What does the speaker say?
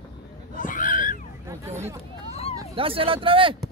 Uy, qué bonito. Dásela otra vez.